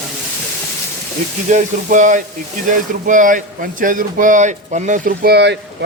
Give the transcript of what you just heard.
41 रुपये, 41 रुपये, 45 रुपये, 50 रुपये.